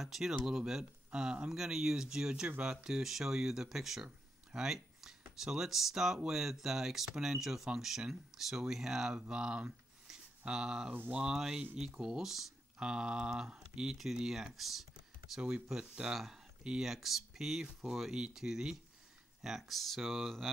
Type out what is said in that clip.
Cheat a little bit. I'm going to use GeoGebra to show you the picture. All right. So let's start with the exponential function. So we have y equals e to the x. So we put exp for e to the x. So